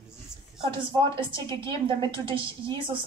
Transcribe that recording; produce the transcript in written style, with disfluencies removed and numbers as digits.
Gottes Wort ist dir gegeben, damit du dich Jesus